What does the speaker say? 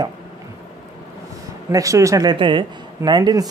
next చూసినట్లయితే 19